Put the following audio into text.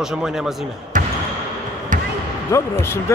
Bože moj, nema zime. Dobro, 80.